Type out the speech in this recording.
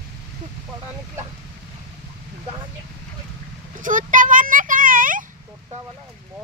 बड़ा निकला। कहाँ गया? छोटा वाला कहाँ है? छोटा वाला।